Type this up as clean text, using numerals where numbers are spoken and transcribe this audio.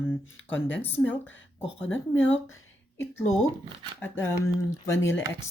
Condensed milk, coconut milk, itlog, at vanilla.